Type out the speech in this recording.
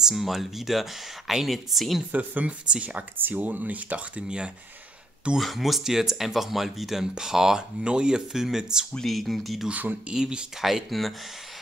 Mal wieder eine 10 für 50 Aktion und ich dachte mir, du musst dir jetzt einfach mal wieder ein paar neue Filme zulegen, die du schon Ewigkeiten